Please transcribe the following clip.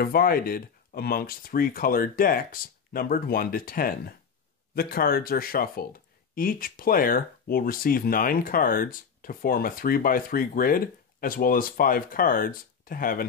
Divided amongst three colored decks numbered 1 to 10. The cards are shuffled. Each player will receive 9 cards to form a 3x3 grid, as well as 5 cards to have in